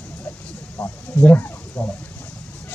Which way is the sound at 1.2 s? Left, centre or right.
Left.